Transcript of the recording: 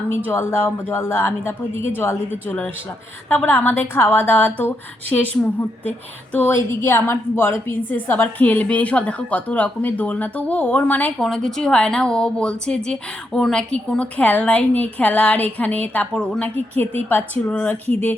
আমি জল দাও, জল দাও। আমি তারপর এদিকে জল দিতে চলে আসলাম। তারপরে আমাদের খাওয়া দাওয়া তো শেষ মুহূর্তে। তো এদিকে আমার বড় প্রিন্সেস আবার খেলবে সব, দেখো কত রকমের দোলনা। তবুও ওর মানে কোনো কিছুই হয় না। ও বলছে যে ও নাকি কোনো খেলনাই নেই খেলার এখানে। তারপর ও নাকি খেতেই পাচ্ছিল না খিদে।